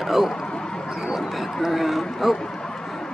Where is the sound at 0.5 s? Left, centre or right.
Left.